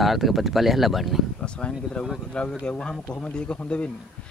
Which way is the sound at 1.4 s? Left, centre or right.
Left.